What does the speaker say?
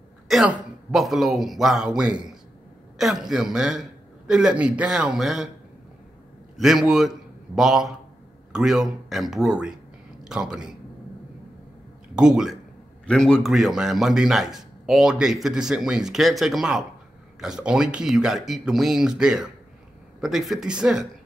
F Buffalo Wild Wings. F them, man. They let me down, man. Lynwood Bar, Grill, and Brewery Company. Google it. Lynwood Grill, man. Monday nights. All day, 50-cent wings. You can't take them out. That's the only key. You got to eat the wings there. But they 50 cent.